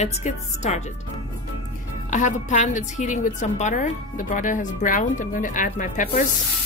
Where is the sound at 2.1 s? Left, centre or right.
Left.